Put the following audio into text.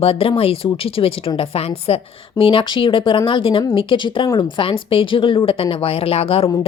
ഭദ്രമായി സൂക്ഷിച്ചു വെച്ചിട്ടുണ്ട് ഫാൻസ്. മീനാക്ഷിയുടെ പിറന്നാൾ ദിനം മിക്ക ചിത്രങ്ങളും ഫാൻസ് പേജുകളിലൂടെ തന്നെ വൈറലാകാറുമുണ്ട്.